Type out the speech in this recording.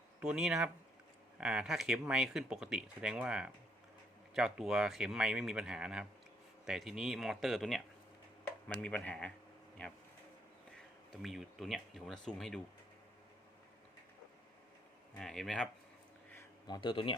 ตัวนี้นะครับ ถ้าเข็มไมล์ขึ้นปกติ แสดงว่า เจ้าตัวเข็มไมล์ไม่มีปัญหานะครับ แต่ทีนี้มอเตอร์ตัวเนี้ย มันมีปัญหานะครับ จะมีอยู่ตัวเนี้ยเดี๋ยวผมจะซูมให้ดู เห็นไหมครับ มอเตอร์ตัวเนี้ย